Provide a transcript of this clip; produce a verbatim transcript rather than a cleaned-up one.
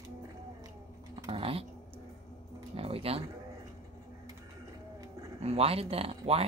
Alright. There we go. And why did that... Why